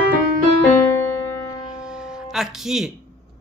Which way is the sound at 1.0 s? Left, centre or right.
Centre.